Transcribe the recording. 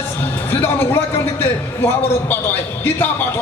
শ্রীধাম উড়াকান্দিতে মহাভারত পাঠ হয়, গীতা পাঠ।